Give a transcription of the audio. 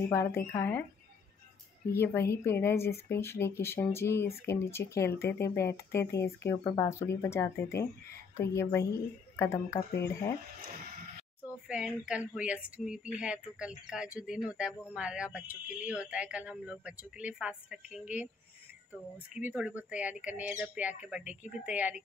बार देखा है। ये वही पेड़ है जिसपे श्री कृष्ण जी इसके नीचे खेलते थे, बैठते थे, इसके ऊपर बांसुरी बजाते थे। तो ये वही कदम का पेड़ है। तो फ्रेंड, कल होली अष्टमी भी है, तो कल का जो दिन होता है वो हमारा बच्चों के लिए होता है। कल हम लोग बच्चों के लिए फास्ट रखेंगे, तो उसकी भी थोड़ी बहुत तैयारी करनी है। इधर प्रिया के बर्थडे की भी तैयारी।